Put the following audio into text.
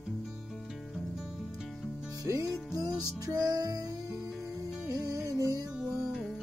Feed the stray and it won't.